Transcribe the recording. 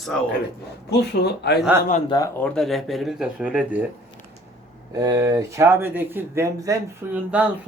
Sağ ol. Evet. Bu su aynı zamanda orada rehberimiz de söyledi. Kabe'deki zemzem suyundan.